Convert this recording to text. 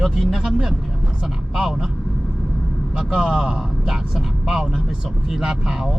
ยธินนะครับเพื่อนสนามเป้าเนาะ แล้วก็จากสนามเป้านะไปส่งที่ลาดพร้าว